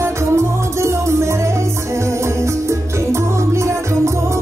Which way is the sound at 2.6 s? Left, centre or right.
Right.